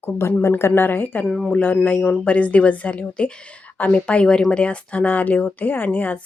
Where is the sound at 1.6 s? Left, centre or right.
Left.